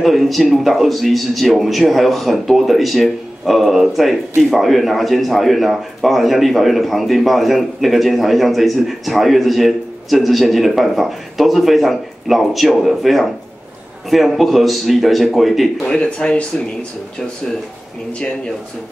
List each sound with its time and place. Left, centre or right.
0.0 s a man's voice: centre
15.9 s speech: centre